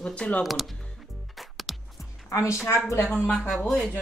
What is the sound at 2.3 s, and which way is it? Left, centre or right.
Speech, left.